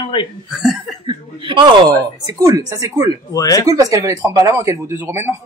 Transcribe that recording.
Oh, c'est cool, ça c'est cool. Ouais. C'est cool parce qu'elle valait 30 balles avant et qu'elle vaut 2 euros maintenant.